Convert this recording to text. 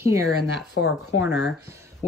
Here in that far corner.